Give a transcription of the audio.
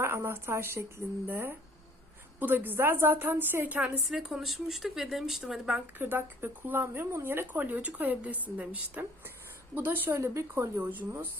Anahtar şeklinde. Bu da güzel. Zaten kendisiyle konuşmuştuk ve demiştim hani ben kıkırdak küpe kullanmıyorum. Onun yerine kolye ucu koyabilirsin demiştim. Bu da şöyle bir kolye ucumuz.